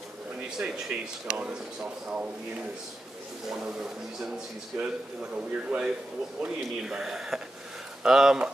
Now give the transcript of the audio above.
When you say Chase going as himself Halloween is one of the reasons he's good in like a weird way, what do you mean by that?